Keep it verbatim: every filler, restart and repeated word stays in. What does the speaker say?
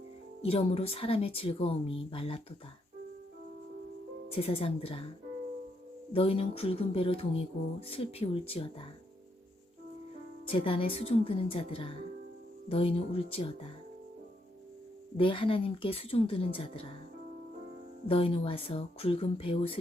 이러므로 사람의 즐거움이 말랐도다. 제사장들아, 너희는 굵은 베로 동이고 슬피 울지어다. 제단에 수종드는 자들아, 너희는 울지어다. 내 하나님께 수종드는 자들아, 너희는 와서 굵은 베옷을